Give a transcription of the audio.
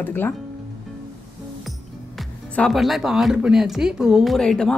பார்த்துக்கலாம். சாப்பாடெலாம் இப்போ ஆர்டர் பண்ணியாச்சு. இப்போ ஒவ்வொரு ஐட்டமாக.